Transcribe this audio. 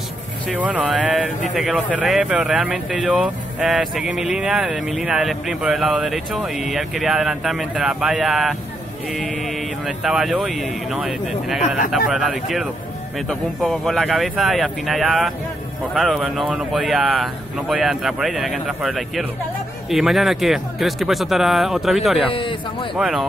Sí, bueno, él dice que lo cerré, pero realmente yo seguí mi línea del sprint por el lado derecho y él quería adelantarme entre las vallas y donde estaba yo y no, tenía que adelantar por el lado izquierdo. Me tocó un poco con la cabeza y al final ya, pues claro, no podía entrar por ahí, tenía que entrar por el lado izquierdo. ¿Y mañana qué? ¿Crees que puedes optar a otra victoria? Bueno,